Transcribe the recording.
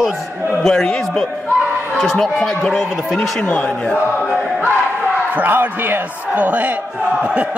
Where he is, but just not quite got over the finishing line yet. Crowd here split.